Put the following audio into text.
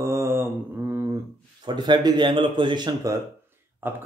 45 degree angle of projection पर आपका।